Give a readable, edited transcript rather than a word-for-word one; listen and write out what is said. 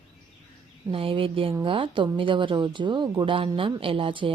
నైవేద్యంగా 9వ రోజు గుడాన్నం ఎలా చేయాలో.